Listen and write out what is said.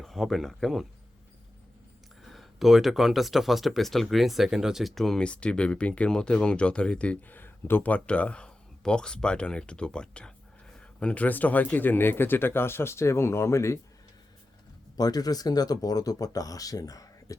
হবে না, কেমন? তো এটা কন্ট্রাস্টটা ফার্স্টে pastel green, second হচ্ছে একটু মিষ্টি বেবি পিঙ্কের মতো, এবং যথারীতি দোপাট্টা বক্স প্যাটার্ন একটু দোপাট্টা। মানে ড্রেসটা হয় কি যে নেকে যেটা কাজ আসছে, এবং normally party dress কিন্তু এত বড় দোপাট্টা আসে না।